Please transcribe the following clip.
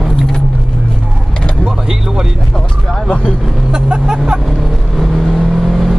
Nu var der helt lort i. Jeg kan også kværne.